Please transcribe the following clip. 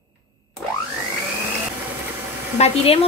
Batiremos.